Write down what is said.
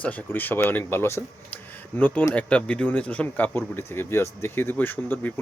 আশা করি সবাই অনেক ভালো আছেন। নতুন একটা ভিডিও নিয়ে চলে আসলাম কাপড় বিডি থেকে। ভিউয়ার্স, দেখিয়ে দেবো এই সুন্দর বিপুল।